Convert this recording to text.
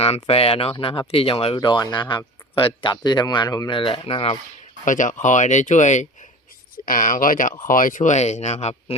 งานแฟร์เนาะนะครับ ที่จังหวัดอุดรนะครับ ก็จัดที่ทำงานผมนั่นแหละนะครับ ก็จะคอยได้ช่วย ก็จะคอยช่วยนะครับ